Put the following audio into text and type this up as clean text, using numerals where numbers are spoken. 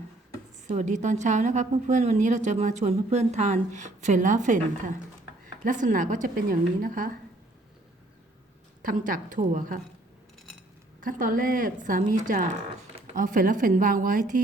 สวัสดีตอนเช้านะคะเพื่อนๆวันนี้เราจะมาชวนเพื่อนๆทานเฟลาเฟนค่ะ ลักษณะก็จะเป็นอย่างนี้นะคะ ทำจากถั่วค่ะ ขั้นตอนแรกสามีจะเอาเฟลาเฟนวางไว้ที่